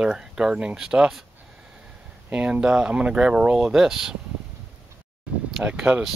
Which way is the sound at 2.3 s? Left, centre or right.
Right.